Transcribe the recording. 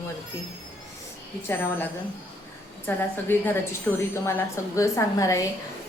वरती विचारावं लागेल. चला, सगळी घराची स्टोरी तुम्हाला सगळं सांगणार आहे.